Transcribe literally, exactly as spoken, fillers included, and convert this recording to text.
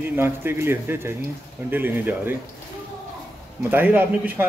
जी नाश्ते के लिए अंडे चाहिए, अंडे लेने जा रहे हैं। मुताहिर आपने कुछ खाना?